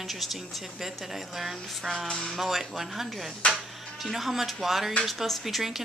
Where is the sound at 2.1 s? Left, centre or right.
Centre.